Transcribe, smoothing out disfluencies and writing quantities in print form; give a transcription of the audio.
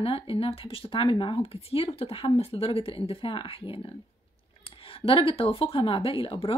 إنها ما بتحبش تتعامل معاهم كتير وتتحمس لدرجة الاندفاع أحيانا. درجة توافقها مع باقي الأبراج.